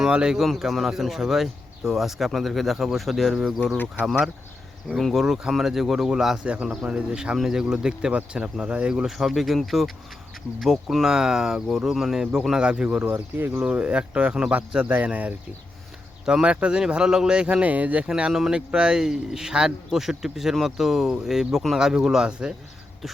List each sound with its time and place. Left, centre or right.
0.0 s speech: centre
0.3 s speech: centre
4.9 s speech: centre
14.8 s speech: right
16.2 s speech: centre
18.1 s speech: centre